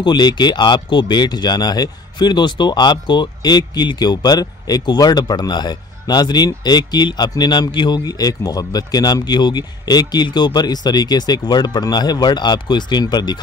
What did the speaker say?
को लेके आपको बैठ जाना है। फिर दोस्तों आपको एक कील के ऊपर एक वर्ड पढ़ना है। नाजरीन, एक कील अपने नाम की होगी, एक मोहब्बत के नाम की होगी। एक कील के ऊपर इस तरीके से एक वर्ड पढ़ना है। वर्ड आपको स्क्रीन पर दिखा।